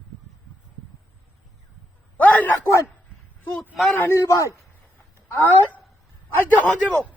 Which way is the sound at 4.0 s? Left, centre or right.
Left.